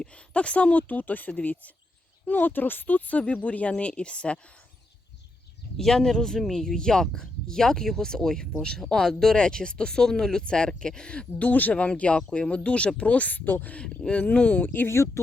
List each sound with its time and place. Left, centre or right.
0.0 s a woman's voice: left
5.7 s a woman's voice: centre; by 13.7 s left
14.1 s speech: left
14.6 s speech: left
14.8 s speech: left